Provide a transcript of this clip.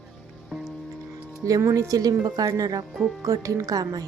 लिंबोणीचे लिंब काढणारा खूप कठीण काम आहे.